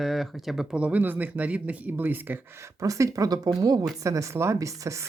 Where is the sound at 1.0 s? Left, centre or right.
Right.